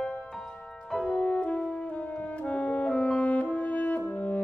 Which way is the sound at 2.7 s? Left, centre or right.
Left.